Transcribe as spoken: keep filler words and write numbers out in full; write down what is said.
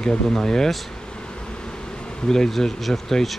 Jak ona jest. Widać, że, że w tej